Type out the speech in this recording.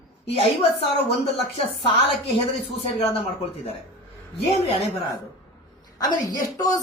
ಈ 50,000 1 ಲಕ್ಷ ಸಾಲಕ್ಕೆ ಹೆದರಿ ಸೂಸೈಡ್ಗಳನ್ನ ಮಾಡ್ಕೊಳ್ತಿದ್ದಾರೆ. ಏನು ಹಣೆ ಬರ ಅದು? ಆಮೇಲೆ ಎಷ್ಟೋ.